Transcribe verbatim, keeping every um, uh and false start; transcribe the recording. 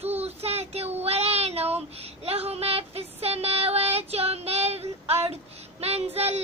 سنة ولا نوم، له ما في السماوات وما في الأرض، من ذا.